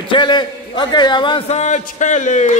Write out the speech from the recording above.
Chele, ok, avanza Chele.